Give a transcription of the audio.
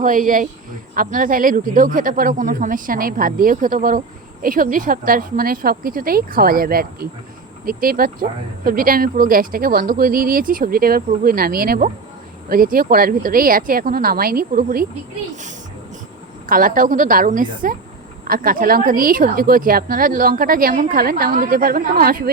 হয়ে যায়। আপনারা চাইলে রুটি দিয়েও খেতে পারো, কোনো সমস্যা নেই, ভাত দিয়েও খেতে পারো। এই সবজি সব তার মানে সব কিছুতেই খাওয়া যাবে আর কি। দেখতেই পাচ্ছ সবজিটা আমি পুরো গ্যাসটাকে বন্ধ করে দিয়ে দিয়েছি। সবজিটা এবার পুরোপুরি নামিয়ে নেব। এবার যেটিও কড়ার ভিতরেই আছে, এখনও নামাইনি পুরোপুরি। কালারটাও কিন্তু দারুণ এসছে। আর কাঁচা লঙ্কা দিয়েই সবজি করেছি। আপনারা লঙ্কাটা যেমন খাবেন তেমন দিতে পারবেন, কোনো অসুবিধা।